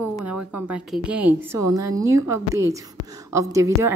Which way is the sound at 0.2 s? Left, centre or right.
Centre.